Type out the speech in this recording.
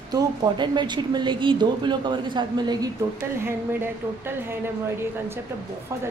तो cotton bedsheet मिलेगी, 2 pillow cover के साथ मिलेगी, टोटल हैंडमेड है, total hand embroidery concept है, बहुत।